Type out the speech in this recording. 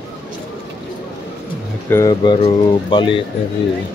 Mereka baru balik dari.